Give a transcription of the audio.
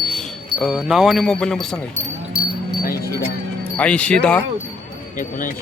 नाव आणि mobile number सांगा. 8010. 8010. 79.